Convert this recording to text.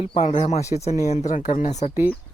पांढऱ्या माशीचं नियंत्रण करण्यासाठी.